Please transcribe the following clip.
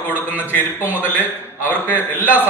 കൊടുക്കുന്ന ചെരുപ്പ് മുതൽ അവർക്ക് എല്ലാ.